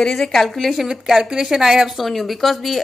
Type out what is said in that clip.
There is a calculation. With calculation I have shown you, because we